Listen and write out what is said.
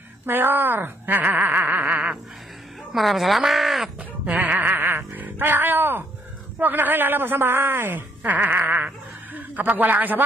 Mayor! Maraming salamat! Kaya kayo, huwag na kayo lalabas ng bahay. Kapag wala kayo sa bahay,